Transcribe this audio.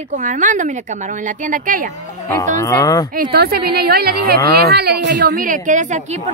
Con Armando, mire, camarón, en la tienda aquella. Entonces vine yo y le dije, vieja, le dije yo, mire, quédese aquí.